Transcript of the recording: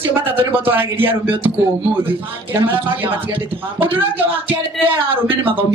Macio matatũ nĩmo twaragĩria arũme ũtukũ wa ũmũthĩ, na marĩa mangĩ matiganĩte. Ũndũ ũrĩa ũngĩ wa kerĩ ndĩrera arũme nĩ mathomi.